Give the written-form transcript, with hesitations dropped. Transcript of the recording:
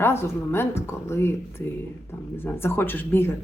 Разу в момент, коли ти там, не знаю, захочеш бігати.